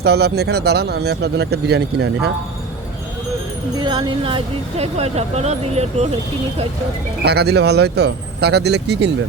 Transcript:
তাহলে আপনি এখানে দাঁড়ান, আমি আপনার জন্য একটা বিরিয়ানি কিনে আনি। হ্যাঁ, বিরিয়ানি নাই দিচ্ছে, পয়সা করা দিলে তো কিনে খাইতে। টাকা দিলে ভালো হতো। টাকা দিলে কি কিনবেন?